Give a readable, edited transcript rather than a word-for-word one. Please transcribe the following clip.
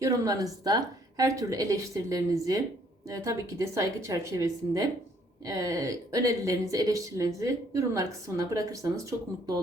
Yorumlarınızda her türlü eleştirilerinizi tabii ki de saygı çerçevesinde önerilerinizi, eleştirilerinizi yorumlar kısmına bırakırsanız çok mutlu olurum.